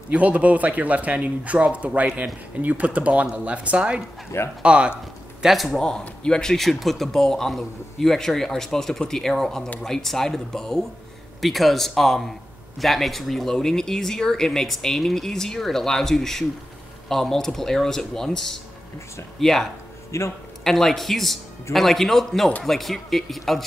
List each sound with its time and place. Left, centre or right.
0.1 s speech: right
4.3 s speech: left
4.6 s speech: centre
5.4 s speech: centre
5.7 s speech: centre
20.1 s a man's voice: left
20.6 s speech: centre